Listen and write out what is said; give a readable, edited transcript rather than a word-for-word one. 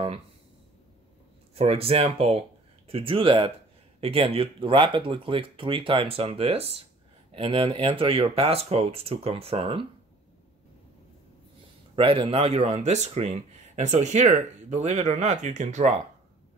For example, to do that, again, you rapidly click 3 times on this and then enter your passcode to confirm, right? And now you're on this screen. And so here, believe it or not, you can draw.